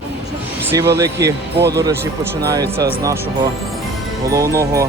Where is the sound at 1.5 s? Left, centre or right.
Right.